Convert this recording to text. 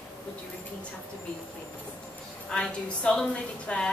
Would you repeat after me, please? I do solemnly declare.